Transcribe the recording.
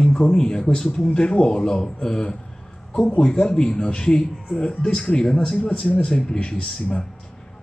Malinconia, questo punteruolo con cui Calvino ci descrive una situazione semplicissima.